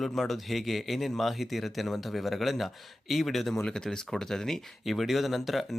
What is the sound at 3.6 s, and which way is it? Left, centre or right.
Speech, centre.